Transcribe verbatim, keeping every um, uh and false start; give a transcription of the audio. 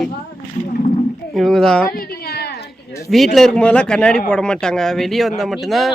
இவங்க தான். வீட்டில் இருக்கும்போதெல்லாம் கண்ணாடி போட மாட்டாங்க, வெளியே வந்தால் மட்டும்தான்.